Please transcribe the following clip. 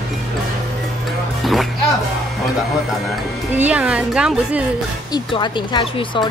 我然后打哪里？一样啊，你刚刚不是一爪顶下去收。